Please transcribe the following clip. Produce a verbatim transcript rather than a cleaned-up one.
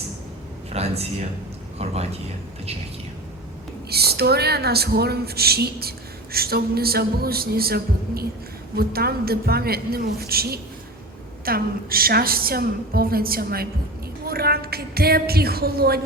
Франція, Хорватія та Чехія. Історія нас горем вчить, щоб не забулись незабутні, бо там, де пам'ять не мовчить, там щастям повниться майбутнє. Ранки теплі, холодні.